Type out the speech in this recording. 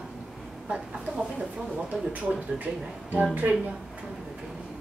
But after mopping the floor, the water you throw into the drain, right? Yeah, drain, yeah. Throw into the drain.